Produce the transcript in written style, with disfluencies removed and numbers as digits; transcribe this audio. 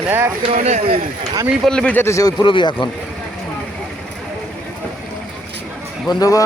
এক আমি পল্লী যেতেছি ওই পূরবী এখন। বন্ধুগণ।